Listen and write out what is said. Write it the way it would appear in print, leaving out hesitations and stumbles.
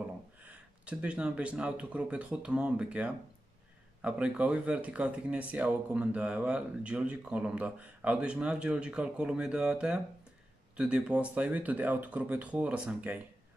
Çi dibêjin em bêjin outcropê xwe temam bike. Ev rêka wî vertical thicknessî ew ku min daye we geologic column da. Ew dibêjim ev geological columnê da te tu dê pastayê wê tu dê outcropê xwe resim key.